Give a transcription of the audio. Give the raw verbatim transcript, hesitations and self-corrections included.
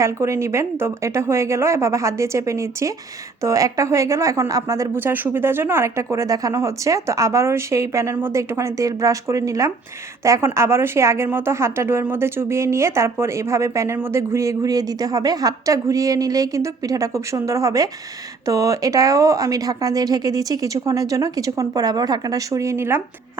খেয়াল করে নেবেন। তো এটা হয়ে গেল, এভাবে হাত দিয়ে চেপে নিচ্ছি। তো একটা হয়ে গেল। এখন আপনাদের বোঝার সুবিধার জন্য আরেকটা করে দেখানো হচ্ছে। তো আবারও সেই প্যানের মধ্যে একটুখানি তেল ব্রাশ করে নিলাম। তো এখন আবারও সেই আগের মতো হাতটা ডোয়ের মধ্যে চুবিয়ে নিয়ে তারপর এভাবে প্যানের মধ্যে ঘুরিয়ে ঘুরিয়ে দিতে হবে। হাতটা ঘুরিয়ে নিলেই কিন্তু পিঠাটা খুব সুন্দর হবে। তো এটাও আমি ঢাকনা দিয়ে ঢেকে দিচ্ছি কিছুক্ষণের জন্য। কিছুক্ষণ পর আবারও ঢাকনাটা সরিয়ে নিলাম।